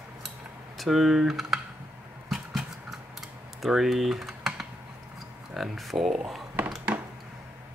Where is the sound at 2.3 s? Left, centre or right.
Centre.